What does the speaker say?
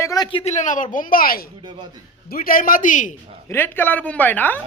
এগুলো কি দিলেন আবার? বোম্বাই? দুইটাই মাদি, রেড কালার বোম্বাই না?